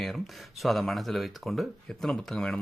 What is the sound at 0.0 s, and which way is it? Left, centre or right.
Speech, centre.